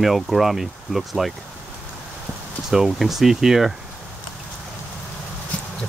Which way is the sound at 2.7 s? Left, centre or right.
Centre.